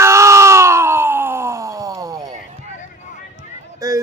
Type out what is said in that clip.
El